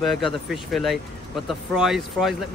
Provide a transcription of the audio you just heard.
Burger, the fish fillet, but the fries, let me